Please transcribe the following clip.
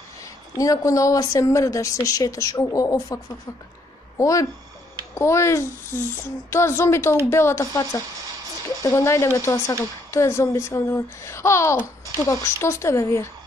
Инаку на ова се мрдаш, се шеташ. О, о, о, фак, фак, фак. Ој, кој, тоа зомбито у белата фаца. Да го најдеме тоа сакам. Тоа е зомби, сакам да го... О, тука, што сте бе вие?